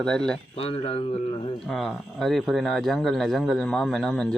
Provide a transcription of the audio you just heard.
એટલે પાંદડા જંગલના. હા, હરી ફરીને આ જંગલ ને જંગલમાં આમે ને આમે.